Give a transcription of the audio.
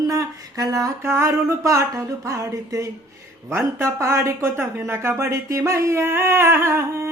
కళాకారులు పాటలు పాడితే వంత పాడి కొత వెనకబడితిమయ్యా.